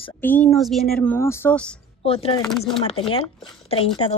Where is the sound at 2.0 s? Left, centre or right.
Centre.